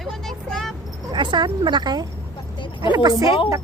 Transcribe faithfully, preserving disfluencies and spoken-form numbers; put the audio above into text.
Asan? Malaki? Ano ba? Dakumaw.